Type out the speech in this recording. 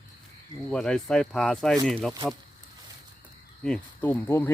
ว่าได้ใส่ผ้าใส่นี่หรอกครับ นี่ตุ่มผม